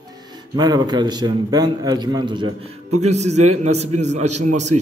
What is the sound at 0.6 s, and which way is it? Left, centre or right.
A man's voice, centre.